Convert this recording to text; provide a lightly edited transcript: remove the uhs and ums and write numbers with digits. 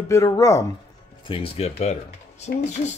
A bit of rum, things get better. So let's just